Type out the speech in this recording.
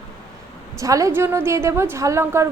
ঝালের জন্য দিয়ে দেব ঝাল লঙ্কার।